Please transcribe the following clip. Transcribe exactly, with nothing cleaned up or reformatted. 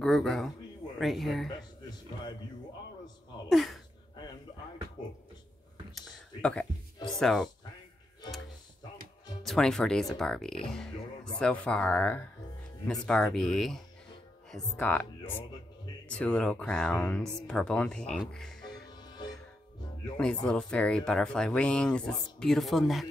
Grugo right here. Okay, so twenty-four Days of Barbie. So far, Miss Barbie has got two little crowns, purple and pink. These little fairy butterfly wings, this beautiful necklace.